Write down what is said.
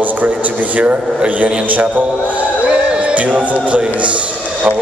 It's great to be here at Union Chapel. Beautiful place.